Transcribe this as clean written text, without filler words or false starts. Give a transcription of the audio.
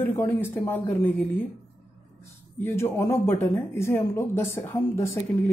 Recording इस्तेमाल करने के लिए ये जो on off button है इसे हम लोग 10 सेकंड के लिए।